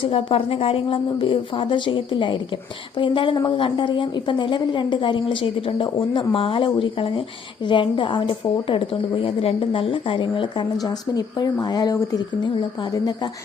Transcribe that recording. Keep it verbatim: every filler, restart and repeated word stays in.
പറഞ്ഞ കാര്യങ്ങളൊന്നും ഫാദർ ചെയ്യത്തില്ലായിരിക്കും. അപ്പോൾ എന്തായാലും നമുക്ക് കണ്ടറിയാം. ഇപ്പം നിലവിൽ രണ്ട് കാര്യങ്ങൾ ചെയ്തിട്ടുണ്ട്. ഒന്ന്, മാല ഊരിക്കളഞ്ഞ്, രണ്ട്, അവന്റെ ഫോട്ടോ എടുത്തുകൊണ്ട് പോയി. അത് രണ്ടും നല്ല കാര്യങ്ങൾ. കാരണം ജാസ്മിൻ ഇപ്പോഴും മായാലോകത്തിരിക്കുന്നേ ഉള്ളൂ. അപ്പോൾ അതിൽ നിന്നൊക്കെ.